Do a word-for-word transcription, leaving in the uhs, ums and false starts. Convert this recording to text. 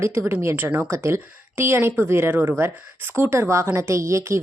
அடித்துவிடும் என்ற நோக்கத்தில் தீயணைப்பு வீரர் ஒருவர் ஸ்கூட்டர் வாகனத்தை இயக்கி.